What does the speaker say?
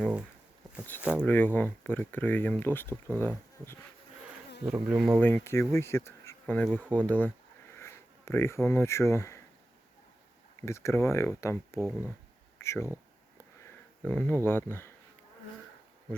Отставлю його, перекрию їм доступ туди. Зроблю маленький вихід, щоб вони виходили. Приїхав ночі, відкриваю, там повно пчол. Думаю, ну ладно.